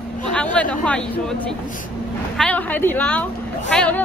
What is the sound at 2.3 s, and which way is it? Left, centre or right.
Speech, centre.